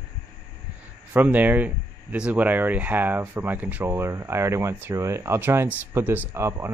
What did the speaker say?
From there, this is what I already have for my controller. I already went through it. I'll try and put this up on